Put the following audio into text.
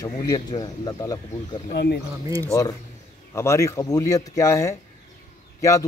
शमूलियत जो है अल्लाह ताला कबूल कर ले। आमीन। और हमारी कबूलियत क्या है, क्या?